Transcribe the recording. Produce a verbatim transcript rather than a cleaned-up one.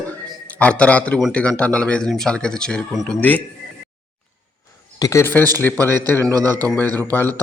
అర్ధరాత్రి ఒంటి గంట నలభై ఐదు నిమిషాలకైతే చేరుకుంటుంది. Ticket fair sleeper అయితే రెండు వందల తొంభై ఐదు రూపాయలు.